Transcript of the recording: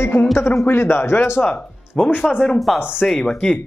Com muita tranquilidade. Olha só, vamos fazer um passeio aqui.